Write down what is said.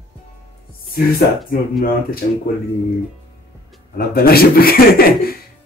ሳትኖር ምናምን ተጨንቆልኝ አላበላሽብህ።